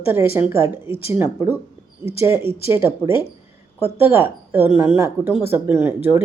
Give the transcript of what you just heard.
కొత్త ration card ఇచ్చేటప్పుడే కొత్తగా ఎవరినన్నా కుటుంబ సభ్యులని.